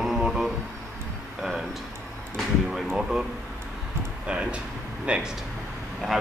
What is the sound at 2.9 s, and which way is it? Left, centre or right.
Speech, centre.